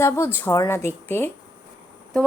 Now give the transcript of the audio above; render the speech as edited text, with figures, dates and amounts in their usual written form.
যাব ঝর্ণা দেখতে।